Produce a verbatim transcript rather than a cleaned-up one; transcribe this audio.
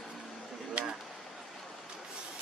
ឡា។